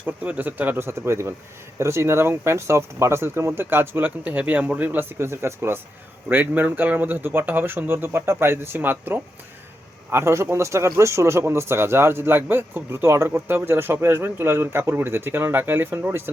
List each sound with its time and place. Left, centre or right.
0.0 s speech: right